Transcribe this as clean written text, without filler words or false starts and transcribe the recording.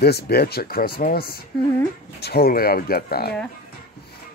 This bitch at Christmas? Mm-hmm. Totally, I would get that. Yeah.